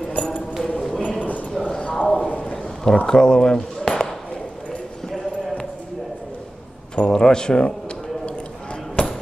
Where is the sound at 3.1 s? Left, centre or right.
Centre.